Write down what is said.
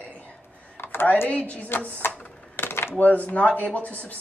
Friday, Jesus was not able to